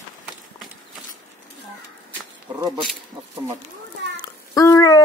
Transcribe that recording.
Робот-автомат.